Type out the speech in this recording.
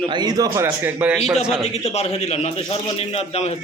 আর Eid offer আজকে একবার একবার ঈদ অফার দেখি তো 1200 দিলাম না তো সর্বনিম্ন দাম।